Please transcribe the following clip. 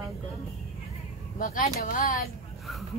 Baka naman.